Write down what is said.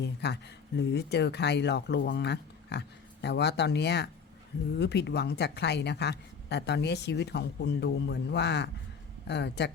ค่ะ หรือเจอใครหลอกลวงนะค่ะ แต่ว่าตอนนี้หรือผิดหวังจากใครนะคะ แต่ตอนนี้ชีวิตของคุณดูเหมือนว่า จะ